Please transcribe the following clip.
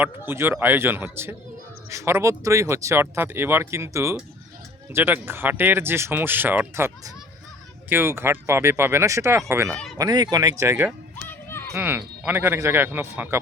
ছট পুজোর আয়োজন হচ্ছে, সর্বত্রই হচ্ছে। অর্থাৎ এবার কিন্তু যেটা ঘাটের যে সমস্যা, অর্থাৎ কেউ ঘাট পাবে পাবে না, সেটা হবে না। অনেক অনেক জায়গা, অনেক অনেক জায়গা এখনও ফাঁকা।